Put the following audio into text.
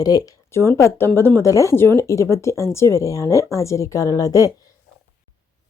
വരെ. ജൂൺ 19 മുതൽ ജൂൺ 25 വരെയാണ് ആചരിക്കാറുള്ളത്.